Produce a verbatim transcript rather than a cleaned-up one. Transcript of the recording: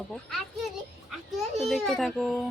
তো দেখতে থাকো।